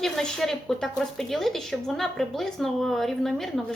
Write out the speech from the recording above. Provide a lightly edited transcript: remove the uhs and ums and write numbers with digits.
Потрібно ще рибку так розподілити, щоб вона приблизно рівномірно лежала.